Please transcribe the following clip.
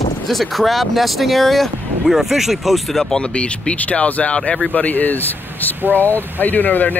Is this a crab nesting area? We are officially posted up on the beach. Beach towels out. Everybody is sprawled. How you doing over there, Nate?